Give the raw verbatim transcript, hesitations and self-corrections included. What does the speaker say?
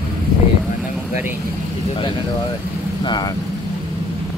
Sí, le mandamos un cariño. Si total no lo va a ver. Nah.